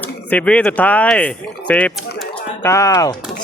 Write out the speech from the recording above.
10 วิสุดท้าย10 9